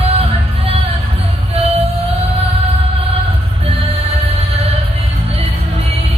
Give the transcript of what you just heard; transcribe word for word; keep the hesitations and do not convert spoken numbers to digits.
Just a ghost that visits me.